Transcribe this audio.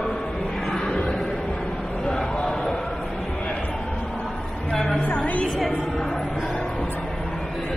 你想那1000。